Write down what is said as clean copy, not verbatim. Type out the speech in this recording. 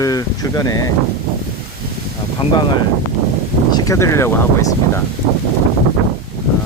주변에 관광을 시켜드리려고 하고 있습니다.